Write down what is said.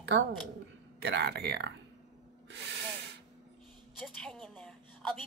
Go. Get out of here. Okay. Just hang in there. I'll be